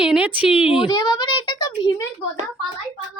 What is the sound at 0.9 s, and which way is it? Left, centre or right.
Speech, left.